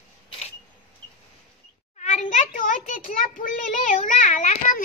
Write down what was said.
பாருங்க, தோட்டத்துல புல்லுல எவ்வளவு அழகா.